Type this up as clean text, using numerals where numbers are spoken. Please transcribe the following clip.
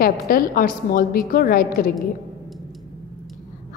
Capital और small B को right करेंगे।